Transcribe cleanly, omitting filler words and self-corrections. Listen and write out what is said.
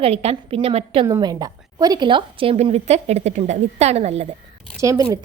കഴിക്കാൻ പിന്നെ മറ്റൊന്നും വേണ്ട. 1 കിലോ ചേമ്പിൻ വിത്ത് എടുത്തിട്ടുണ്ട്. വിത്താണ് നല്ലത്. ചേമ്പിൻ വിത്ത്.